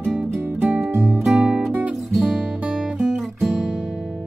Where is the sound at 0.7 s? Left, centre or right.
Right.